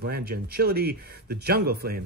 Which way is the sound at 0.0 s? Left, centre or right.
Right.